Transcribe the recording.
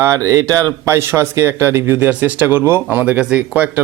আর এটার প্রাইস আজকে একটা রিভিউ দেওয়ার চেষ্টা করব। আমাদের কাছে কয়েকটা।